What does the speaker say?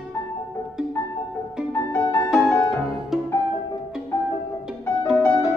(no speech)